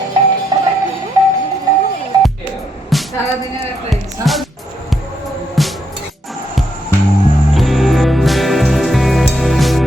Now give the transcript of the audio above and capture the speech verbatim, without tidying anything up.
সারাদিনের একটা।